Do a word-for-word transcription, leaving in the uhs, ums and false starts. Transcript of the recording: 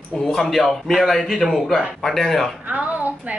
โอ้โหคำเดียวมีอะไรที่จมูกด้วยปากแดงเลยเหรอ เอ้าไหน